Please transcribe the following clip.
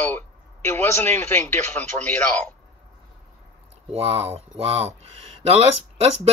it wasn't anything different for me at all. Wow, wow. Now let's